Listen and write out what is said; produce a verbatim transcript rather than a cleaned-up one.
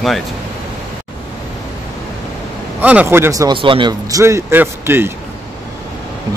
Знаете. А находимся мы с вами в джей эф кей.